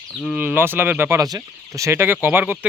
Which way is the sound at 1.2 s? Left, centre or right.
Right.